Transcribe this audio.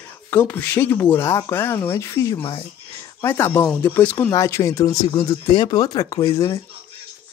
Campo cheio de buraco, não é difícil demais. Mas tá bom, depois que o Nacho entrou no segundo tempo, é outra coisa, né?